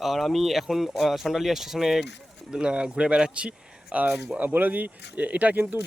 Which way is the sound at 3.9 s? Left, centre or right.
Right.